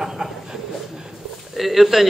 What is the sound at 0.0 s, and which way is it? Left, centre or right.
Train, centre.